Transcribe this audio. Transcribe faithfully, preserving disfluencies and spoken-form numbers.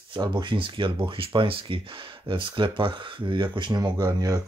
Albo chiński, albo hiszpański. W sklepach jakoś nie mogę ani.